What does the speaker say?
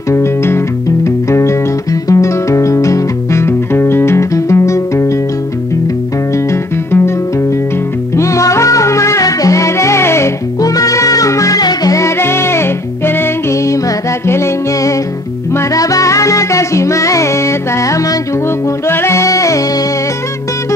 Mɔgɔw mana kɛlɛ de, kumalaw mana kɛlɛ de, kelen k'i ma da kelen ye. Madaba na kɛ sima ye, saya man jugu kundole.